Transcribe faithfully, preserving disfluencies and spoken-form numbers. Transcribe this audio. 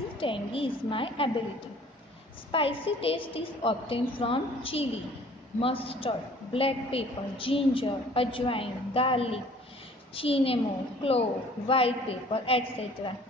Tangy is my ability. Spicy taste is obtained from chili, mustard, black pepper, ginger, ajwain, garlic, cinnamon, clove, white pepper, et cetera.